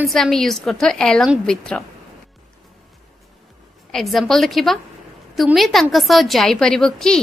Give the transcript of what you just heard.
ଆମେ ୟୁଜ୍ କରିଥାଉ along with ର। ଏକ୍ଜାମ୍ପଲ ଦେଖିବା, ତୁମେ ତାଙ୍କ ସହ ଯାଇପାରିବ କି?